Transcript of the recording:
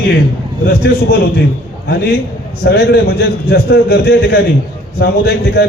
येईल, रस्ते सुबल होतील आणि सगळ्याकडे म्हणजे जास्त गर्दी ठिकाणी, सामुदायिक ठिकाणी.